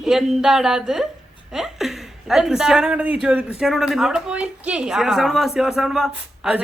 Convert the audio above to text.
എന്താടാ അത്? ക്രിസ്ത്യാനോ കണ്ട നീ ക്രിസ്ത്യാനോ. അവിടെ പോയിരിക്കേ. CR7 വാ, CR7 വാ. അത്.